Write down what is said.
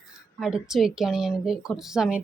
അടച്ച് വെക്കുകയാണ് ഞാനിത് കുറച്ച് സമയം.